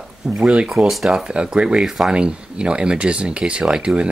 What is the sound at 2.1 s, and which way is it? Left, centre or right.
Speech, right.